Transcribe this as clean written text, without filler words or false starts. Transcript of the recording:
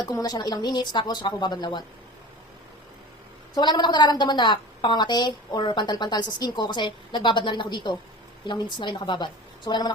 Ko muna siya ng ilang minutes, tapos saka ko babanlawan. So wala naman ako nararamdaman na pangangate or pantal-pantal sa skin ko kasi nagbabad na rin ako dito. Ilang minutes na rin nakababad. So wala naman.